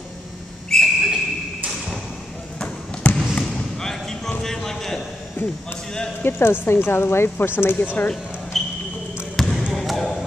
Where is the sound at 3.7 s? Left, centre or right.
Centre.